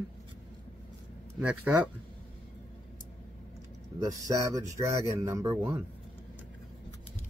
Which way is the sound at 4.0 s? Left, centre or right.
Centre.